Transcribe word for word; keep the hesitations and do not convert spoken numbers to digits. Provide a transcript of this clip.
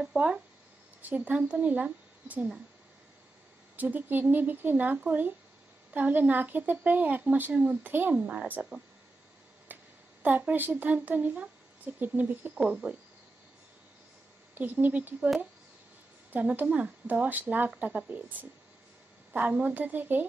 পর সিদ্ধান্ত নিলাম যে না, যদি কিডনি বিক্রি না করি তাহলে না খেতে পেয়ে এক মাসের মধ্যেই আমি মারা যাব। তারপরে সিদ্ধান্ত নিলাম যে কিডনি বিক্রি করবই। কিডনি বিক্রি করে জানো তো মা, দশ লাখ টাকা পেয়েছি। তার মধ্যে থেকেই।